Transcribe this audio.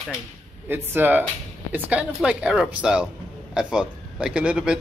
It's kind of like Arab style, I thought. Like a little bit.